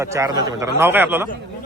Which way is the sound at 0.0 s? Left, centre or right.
Centre.